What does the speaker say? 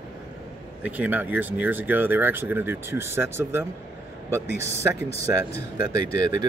They came out years and years ago. They were actually going to do two sets of them, but the second set that they did